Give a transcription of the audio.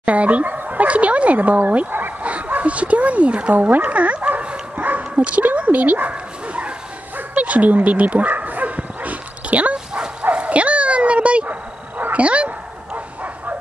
Buddy. What you doing, little boy? What you doing, little boy? Huh? What you doing, baby? What you doing, baby boy? Come on. Come on, little buddy. Come on.